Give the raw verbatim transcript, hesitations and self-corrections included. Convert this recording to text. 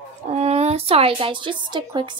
Uh, sorry guys, just a quick